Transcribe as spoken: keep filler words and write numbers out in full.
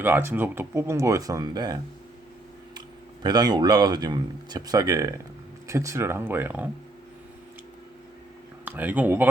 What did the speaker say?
아침서부터 뽑은 거였었는데 배당이 올라가서 지금 잽싸게 캐치를 한 거예요. 아, 이건 오버가.